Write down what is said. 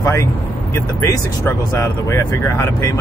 I get the basic struggles out of the way, I figure out how to pay my